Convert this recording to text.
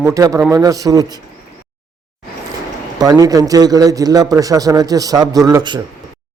मोठ्या प्रमाणात सुरूच. पाणी टंचाईकडे जिल्हा प्रशासनाचे साफ दुर्लक्ष.